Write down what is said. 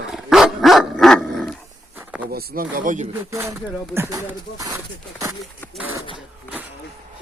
Babasından kaba gibi. Götürem gel ha bu şeyleri bak.